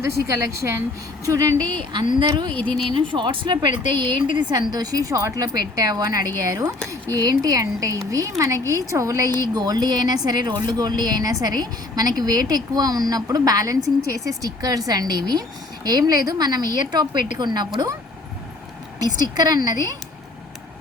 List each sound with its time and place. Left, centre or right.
0.0 s speech: right
1.9 s a woman's voice: right
4.7 s a woman's voice: right
18.9 s a woman's voice: right